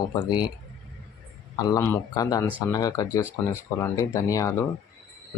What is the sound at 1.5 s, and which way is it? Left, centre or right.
Speech, centre.